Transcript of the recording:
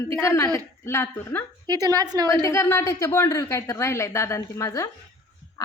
ते कर्नाटक, लातूर ना? इथून वाचनावर. पण ते कर्नाटकच्या बाउंड्री काय तर राहिलाय दादा आणि ते माझं.